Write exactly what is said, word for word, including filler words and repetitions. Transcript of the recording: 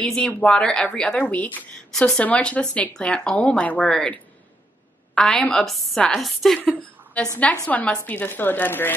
Easy water every other week. So similar to the snake plant. Oh my word. I am obsessed. This next one must be the philodendron.